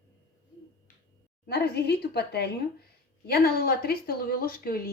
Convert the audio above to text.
На розігріту пательню я налила 3 столові ложки олії.